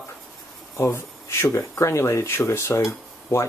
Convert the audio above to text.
Of sugar, granulated sugar, so white.